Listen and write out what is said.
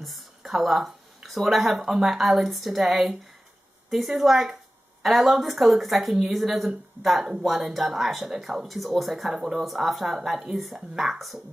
Colour. So what I have on my eyelids today, this is like, and I love this colour because I can use it as that one and done eyeshadow colour, which is also kind of what I was after. That is Max.